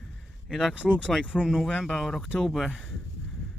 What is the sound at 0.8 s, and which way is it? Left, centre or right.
Speech, centre.